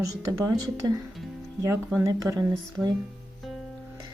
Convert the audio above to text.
Можете бачити, як вони перенесли.